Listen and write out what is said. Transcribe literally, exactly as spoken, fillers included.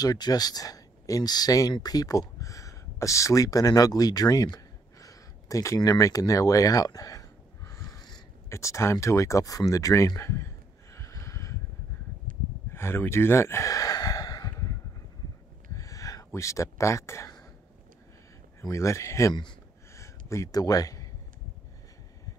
Are just insane people asleep in an ugly dream, thinking they're making their way out. It's time to wake up from the dream. How do we do that? We step back and we let Him lead the way.